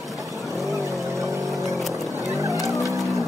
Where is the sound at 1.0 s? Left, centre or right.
Right.